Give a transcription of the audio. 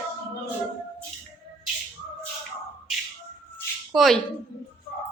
কই?